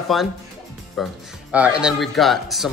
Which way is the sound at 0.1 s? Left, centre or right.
Centre.